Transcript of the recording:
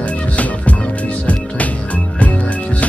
Relax yourself, girl, please settle down. Relax yourself.